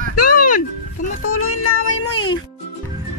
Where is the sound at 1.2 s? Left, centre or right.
Left.